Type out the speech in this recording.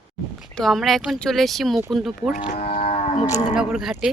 তো আমরা এখন চলে এসেছি মুকুন্দপুর, মুকুন্দনগর ঘাটে।